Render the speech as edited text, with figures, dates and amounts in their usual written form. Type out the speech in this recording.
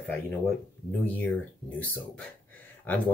I thought, you know what? New year, new soap. I'm going